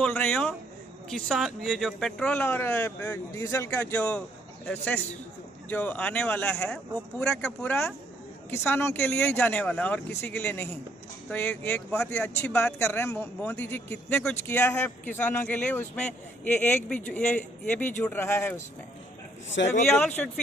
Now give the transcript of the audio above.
बोल रही हूँ, किसान ये जो पेट्रोल और डीजल का जो सेस जो आने वाला है वो पूरा का पूरा किसानों के लिए ही जाने वाला और किसी के लिए नहीं। तो ये एक बहुत ही अच्छी बात कर रहे हैं मोदी जी। कितने कुछ किया है किसानों के लिए, उसमें ये एक भी ये भी जुड़ रहा है उसमें। We all should.